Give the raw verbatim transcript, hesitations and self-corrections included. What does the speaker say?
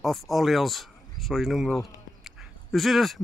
Of Orleans, zo je noemen wil. U ziet het.